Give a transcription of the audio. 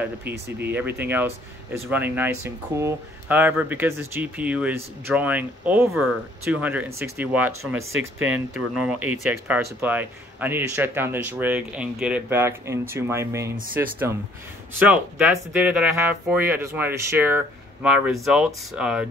The PCB. Everything else is running nice and cool. However, because this GPU is drawing over 260 watts from a 6-pin through a normal ATX power supply, I need to shut down this rig and get it back into my main system. So that's the data that I have for you. I just wanted to share my results.